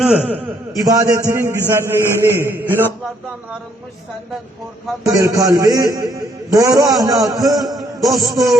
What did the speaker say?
İbadetinin güzelliğini, günahlardan arınmış senden korkan bir kalbi, doğru ahlakı, dosdoğru.